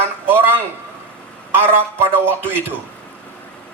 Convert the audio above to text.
Orang Arab pada waktu itu.